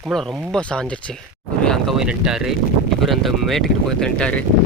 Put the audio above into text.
ரொம்ப சாஞ்சிருச்சு. இவர் அங்கே போய் நின்ட்டாரு, இவர் அந்த மேட்டுக்கிட்டு போய் நின்ட்டாரு.